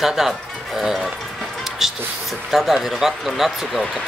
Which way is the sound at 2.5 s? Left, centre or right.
Centre.